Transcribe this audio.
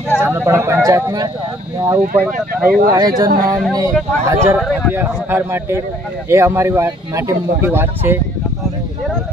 જામલાપાડા પંચાયતમાં. અને આવું આયોજનમાં અમને હાજર આપ્યા હંફાર માટે એ અમારી માટે મોટી વાત છે.